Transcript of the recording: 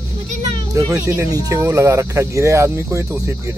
देखो इसीलिए नीचे वो लगा रखा है, गिरे आदमी कोई तो उसी गिरे।